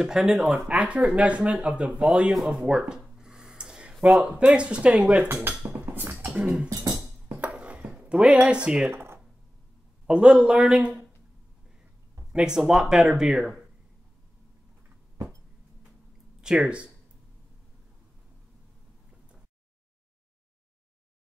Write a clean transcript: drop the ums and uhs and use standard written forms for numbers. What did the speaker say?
Dependent on accurate measurement of the volume of wort. Well, thanks for staying with me. The way I see it, a little learning makes a lot better beer. Cheers.